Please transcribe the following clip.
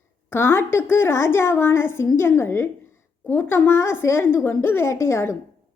காட்டுக்கு ராஜாவான சிங்கங்கள் கூட்டமாக சேர்ந்து கொண்டு வேட்டையாடும்.